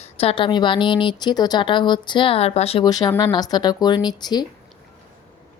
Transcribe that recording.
চাটা আমি বানিয়ে নিচ্ছি। তো চাটা হচ্ছে, আর পাশে বসে আমরা নাস্তাটা করে নিচ্ছি।